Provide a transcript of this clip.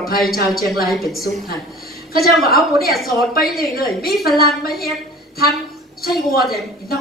ภัย ชาวเชียงรายเป๋นสุขค่ะ ข้าเจ้าก็เอาหมู่เนี่ยสอนไปเรื่อยๆ มีฝรั่งมาเฮียนทำไส้อั่วแต่น้